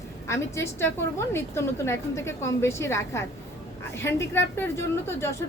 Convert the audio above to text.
আমি চেষ্টা করব নিত্য নতুন এখন থেকে কম বেশি রাখার। হ্যান্ডিক্রাফটের জন্য তো যশোর।